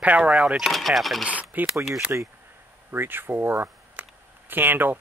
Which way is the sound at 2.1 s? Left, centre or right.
Right.